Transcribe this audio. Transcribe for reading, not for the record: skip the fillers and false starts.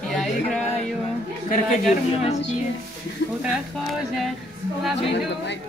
Я играю на гармошке у прохожих на беду.